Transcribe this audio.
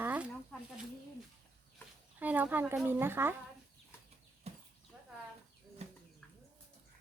น้องพันกระบิน ให้น้องพันกระมินนะคะ